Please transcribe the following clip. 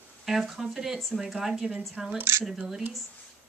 I have confidence in my God-given talents and abilities.